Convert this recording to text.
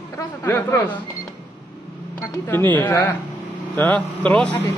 Terus Ya, terus. Lagi dong. Gini. Ya. Ya, terus.